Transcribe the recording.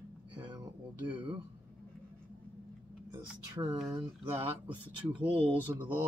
And what we'll do is turn that with the two holes in the